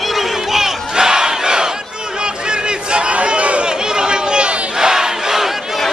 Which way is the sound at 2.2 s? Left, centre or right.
Right.